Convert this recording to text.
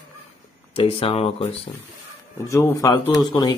23वां question, जो फालतू है उसको नहीं।